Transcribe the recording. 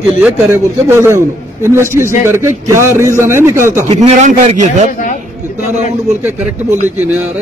के लिए करे बोल के बोल रहे हैं। उन्होंने इन्वेस्टिगेशन करके क्या रीजन है निकालता। कितने राउंड फायर किए सर? कितना राउंड बोल के करेक्ट बोलने की नहीं आ रहा।